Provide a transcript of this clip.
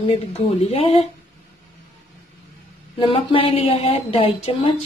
में भिगो लिया है। नमक मैंने लिया है 2.5 चम्मच।